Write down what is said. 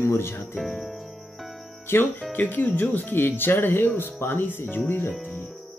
मुरझाते नहीं। क्यों? क्योंकि जो उसकी जड़ है उस पानी से जुड़ी रहती है।